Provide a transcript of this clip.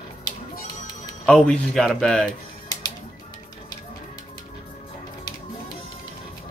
Oh, we just got a bag.